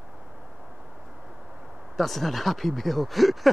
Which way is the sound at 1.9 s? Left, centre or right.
Centre.